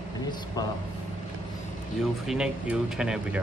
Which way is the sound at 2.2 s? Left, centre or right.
Centre.